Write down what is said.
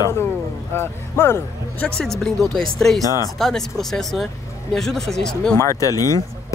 Mano, já que você desblindou o tua S3, você tá nesse processo, né? Me ajuda a fazer isso no meu? Martelinho.